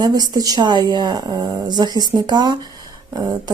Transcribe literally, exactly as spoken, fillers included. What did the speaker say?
Не вистачає захисника.